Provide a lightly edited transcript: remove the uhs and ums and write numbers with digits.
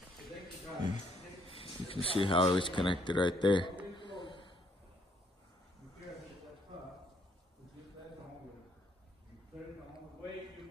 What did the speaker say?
You can see how it was connected right there.